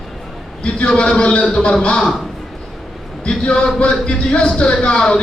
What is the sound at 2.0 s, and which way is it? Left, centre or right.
Speech, centre.